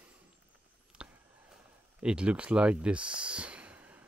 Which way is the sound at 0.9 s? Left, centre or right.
Centre.